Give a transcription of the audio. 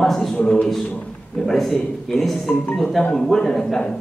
Hace solo eso. Me parece que en ese sentido está muy buena la carta.